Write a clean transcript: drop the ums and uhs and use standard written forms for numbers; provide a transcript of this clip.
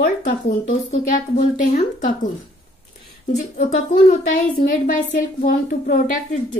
Cocoon. तो उसको क्या बोलते हैं हम? ककून। जो ककून होता है is made by silk worm to protect.